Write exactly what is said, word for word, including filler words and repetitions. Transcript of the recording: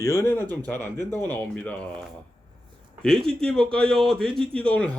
연애는 좀 잘 안 된다고 나옵니다. 돼지띠 볼까요? 돼지띠도 오늘.